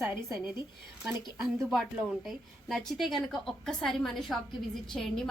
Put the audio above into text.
శారీస్ అనేది మనకి అందుబాటులో ఉంటాయి. నచ్చితే కనుక ఒక్కసారి మన షాప్కి విజిట్ చేయండి.